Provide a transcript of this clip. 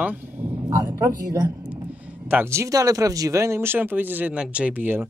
Ale prawdziwe. Tak, dziwne, ale prawdziwe. No i muszę wam powiedzieć, że jednak JBL.